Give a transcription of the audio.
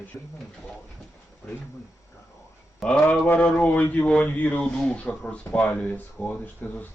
Прийми, Боже, прийми, Рароже. Слава Рарогу, який вогонь віри у душах розпалює, сходиш ти з.